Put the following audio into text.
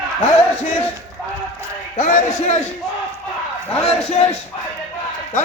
ধানের শীষ, ধানের শীষ, ধানের শীষ।